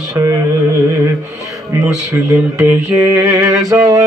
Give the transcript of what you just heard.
मुस्लिम पे ये।